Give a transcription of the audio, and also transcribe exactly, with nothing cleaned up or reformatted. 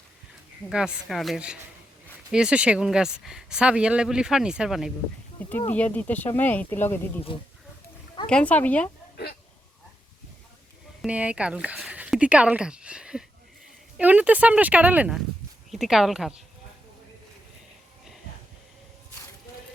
গাছ কাঠের এই হচ্ছে সেগুন গাছ। সাবিয়ালে বলি ফার্নিচার বানাইব। এতে বিয়া দিতে সময় এতে লগে দিয়ে দিব। কেন সাবিয়া নে কারল খার, ইতি কারল খার। এগুলো তো সামরাস কাটালে না, ইতি কারল খার।